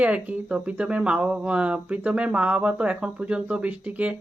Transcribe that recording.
আর কি। তো প্রীতমের মা বাবা তো এখন পর্যন্ত বৃষ্টিকে।